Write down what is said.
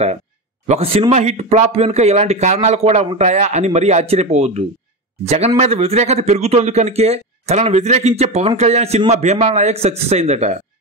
ఒక cinema hit flop వెనుక ఇలాంటి కారణాలు కూడా ఉంటాయా అని మరీ ఆశ్చర్యపోవద్దు. జగన్ మీద వ్యతిరేకత పెరుగుతోంది కనుకే తనను వ్యతిరేకించే పవన్ కళ్యాణ్ సినిమా భీమ్లా నాయక్ సక్సెస్ అయిందట.